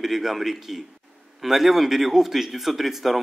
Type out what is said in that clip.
Берегам реки. На левом берегу в 1932